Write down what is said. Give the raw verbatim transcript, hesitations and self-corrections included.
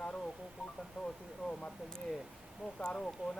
โรกุกุสันโธสิโรมัสเยโมกาโรโก